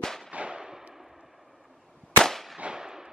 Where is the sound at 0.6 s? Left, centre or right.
Centre.